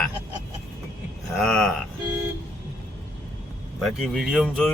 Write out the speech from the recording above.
હા, બાકી વિડીયો જોયું.